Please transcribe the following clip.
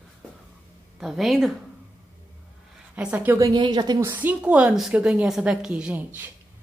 Tá vendo? Essa aqui eu ganhei, já tem uns 5 anos que eu ganhei essa daqui, gente.